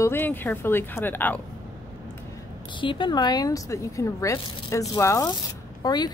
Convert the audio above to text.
Slowly and carefully cut it out. Keep in mind that you can rip as well, or you